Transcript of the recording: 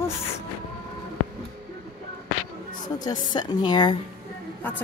Still just sitting here. That's a